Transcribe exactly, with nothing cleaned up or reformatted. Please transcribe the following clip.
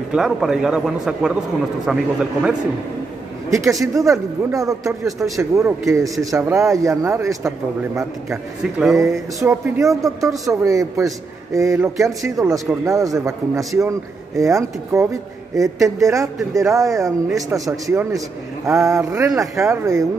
Claro, para llegar a buenos acuerdos con nuestros amigos del comercio. Y que sin duda ninguna, doctor, yo estoy seguro que se sabrá allanar esta problemática. Sí, claro. Eh, su opinión, doctor, sobre pues eh, lo que han sido las jornadas de vacunación eh, anti-COVID, eh, tenderá, tenderá en estas acciones a relajar eh, un